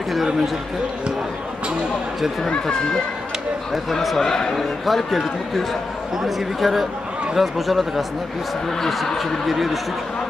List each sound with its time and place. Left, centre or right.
2.6 s speech: centre
3.7 s a man's voice: centre
4.3 s speech: centre
4.8 s a man's voice: centre
9.2 s a man's voice: centre